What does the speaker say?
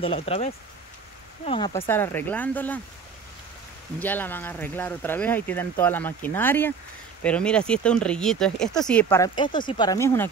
Otra vez. Ya van a pasar arreglándola. Ya la van a arreglar otra vez. Ahí tienen toda la maquinaria. Pero mira, sí está un rillito. Esto sí para mí es una